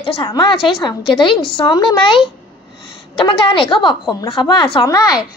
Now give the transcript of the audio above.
จะสามารถใช้สนามของเกียร์ตลิงซ้อมได้ไหม กรรมการเนี่ยก็บอกผมนะครับว่าซ้อมได้